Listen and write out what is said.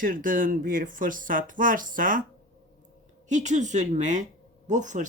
Kaçırdığın bir fırsat varsa hiç üzülme, bu fırsat.